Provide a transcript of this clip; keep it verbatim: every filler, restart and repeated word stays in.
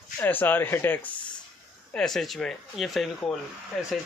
S R Hitex S H में, ये Fevicol S H.